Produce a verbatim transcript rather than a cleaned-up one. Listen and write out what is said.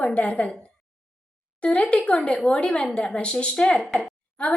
கொண்டார்கள். துரத்தி கொண்டு ஓடி வந்த வசிஷ்டர்.